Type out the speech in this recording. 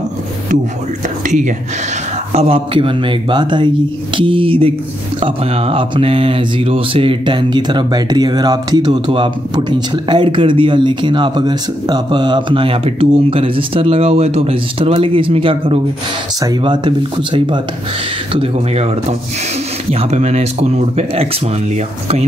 2 volt, ठीक है। अब आपके मन में एक बात आएगी कि देख आपने 0 से 10 की तरफ बैटरी अगर आप थी तो आप पोटेंशियल ऐड कर दिया, लेकिन आप अगर आप अपना यहाँ पे 2 ओम का रजिस्टर लगा हुआ है तो रजिस्टर वाले केस में क्या करोगे? सही बात है, बिल्कुल सही बात है। तो देखो मैं क्या करता हूँ, यहाँ पे मैंने इसको नोड पे x मान लिया, कहीं।